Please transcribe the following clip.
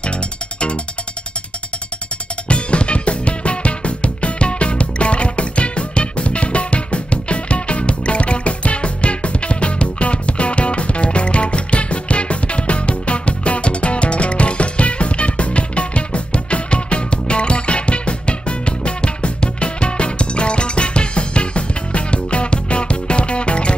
(no speech)